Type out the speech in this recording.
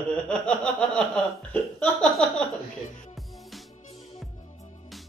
Okay.